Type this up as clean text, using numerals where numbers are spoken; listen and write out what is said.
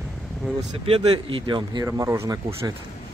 Велосипеды, идем. Ира мороженое кушает.